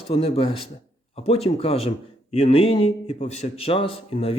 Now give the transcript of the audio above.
Небесне. А потім кажемо і нині, і повсякчас, і на